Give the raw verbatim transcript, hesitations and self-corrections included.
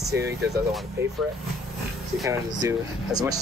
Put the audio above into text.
To, he just doesn't want to pay for it. So you kind of just do as much.